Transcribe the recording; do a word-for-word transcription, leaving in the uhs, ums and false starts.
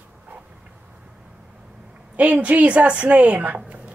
In Jesus' name.